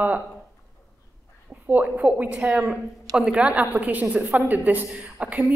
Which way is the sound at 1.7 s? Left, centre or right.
Right.